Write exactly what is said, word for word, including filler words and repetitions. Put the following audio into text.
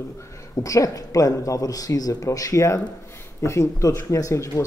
O projeto, plano de Álvaro Siza para o Chiado. Enfim, todos conhecem Lisboa.